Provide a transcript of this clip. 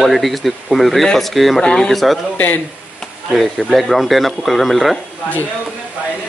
Quality की को मिल रही है फर्स्ट के मटेरियल के साथ। 10। ये देखिए black brown 10 आपको कलर मिल रहा है जी।